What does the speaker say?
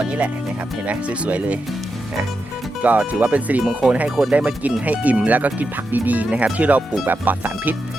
นี่แหละนะครับเห็นไหมสวยๆเลย นะ ก็ถือว่าเป็นสิริมงคลให้คนได้มากินให้อิ่มแล้วก็กินผักดีๆนะครับ ที่เราปลูกแบบปลอดสารพิษ